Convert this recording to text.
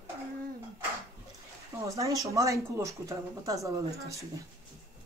О, знаєш що, маленьку ложку треба, бо та завелика сюди.